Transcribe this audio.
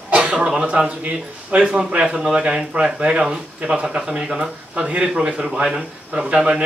तर्फबाट भन्न चाहन्छु कि अहिलेसम्म प्रयासहरू नभएका होइन्, प्रयास भएका हुन् नेपाल सरकारसँग मिलिकन, तर धेरै प्रोग्रेसहरू भएनन्। तर भुटानमा।